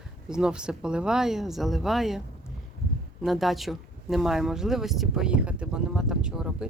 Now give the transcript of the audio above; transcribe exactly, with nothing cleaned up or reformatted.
Знов все поливає, заливає. На дачу немає можливості поїхати, бо нема там чого робити.